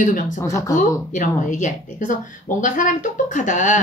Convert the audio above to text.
명석하고 이런 거 얘기할 때. 그래서 뭔가 사람이 똑똑하다.